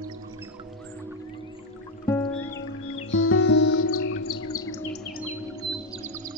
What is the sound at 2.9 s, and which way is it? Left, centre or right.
Music, left.